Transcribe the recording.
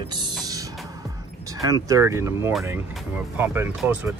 It's 10:30 in the morning, and we're pumping close to